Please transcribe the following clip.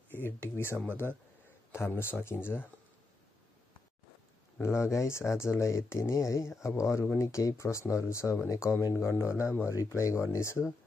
8 डिग्रीसम्म त थाम्न सकिन्छ। ल गाइस, आजलाई यति नै है। अब अरू पनि केही प्रश्नहरू छ भने कमेन्ट गर्नुहोला, म रिप्लाई गर्नेछु।